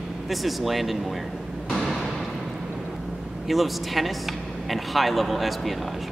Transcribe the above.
This is Landon Moyer. He loves tennis and high-level espionage.